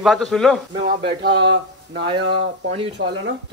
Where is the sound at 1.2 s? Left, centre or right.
Right.